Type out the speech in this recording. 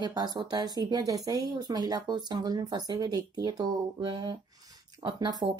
के पास होता है। सीबिया जैसे ही उस महिला को उस चंगुल में फंसे हुए देखती है तो वह अपना फोक।